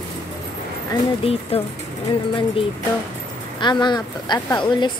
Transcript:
Ano dito? Ano naman dito? Ah, mga paulis.